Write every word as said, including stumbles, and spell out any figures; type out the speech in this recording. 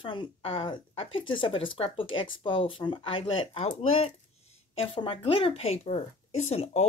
From uh, I picked this up at a scrapbook expo from Eyelet Outlet. And for my glitter paper, it's an old